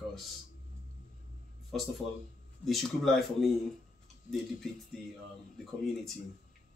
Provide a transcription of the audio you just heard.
Bikɔs first of all, di Shukublai fɔ mi de depict di kɔmyuniti.